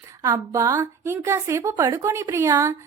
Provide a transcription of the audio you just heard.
అబ్బా, ఇంకాసేపు పడుకోని ప్రియా.